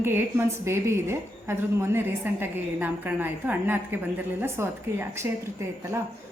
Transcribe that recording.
ನನಗೆ 8 months baby ಇದೆ. ಅದ್ರದ್ದು ಮೊನ್ನೆ ರೀಸೆಂಟಾಗಿ ನಾಮಕರಣ ಆಯಿತು. ಅಣ್ಣ ಅದಕ್ಕೆ ಬಂದಿರಲಿಲ್ಲ. ಸೊ ಅದಕ್ಕೆ ಅಕ್ಷಯ ತೃತೀಯ ಇತ್ತಲ್ಲ.